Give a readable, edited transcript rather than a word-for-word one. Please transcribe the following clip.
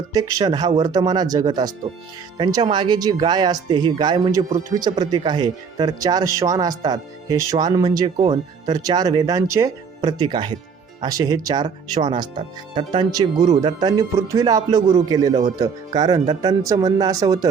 प्रत्येक क्षण हा वर्तमानात जगत असतो. त्यांच्या मागे जी गाय असते, ही गाय म्हणजे पृथ्वीचं प्रतीक आहे. तर चार श्वान असतात. हे श्वान म्हणजे कोण? तर चार वेदांचे प्रतीक आहेत. असे हे चार श्वान असतात. दत्तांचे गुरु, दत्तांनी पृथ्वीला आपलं गुरु केलेलं होतं, कारण दत्तांचं म्हणणं असं होतं.